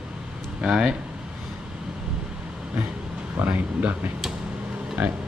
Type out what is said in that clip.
Đấy. Đây, quả này cũng được này. Đấy.